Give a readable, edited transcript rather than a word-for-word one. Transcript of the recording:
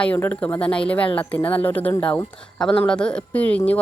കൈ കൊണ്ട് എടുക്കുമ്പോൾ തന്നെ അതിൽ വെള്ളത്തിന്റെ നല്ലൊരു ഇതുണ്ടാവും. അപ്പോൾ നമ്മളത് പിഴിഞ്ഞ്.